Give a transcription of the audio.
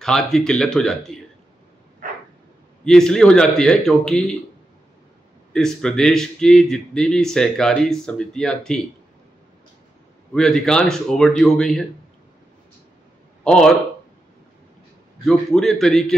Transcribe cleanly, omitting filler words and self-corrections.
खाद की किल्लत हो जाती है। ये इसलिए हो जाती है क्योंकि इस प्रदेश की जितनी भी सहकारी समितियां थीं वे अधिकांश ओवरड्यू हो गई हैं और जो पूरे तरीके।